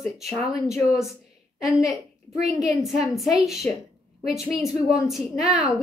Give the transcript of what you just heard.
that challenge us, and that bring in temptation, which means we want it now.